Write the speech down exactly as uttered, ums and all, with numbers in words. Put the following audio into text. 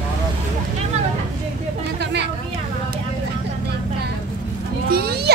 Iya.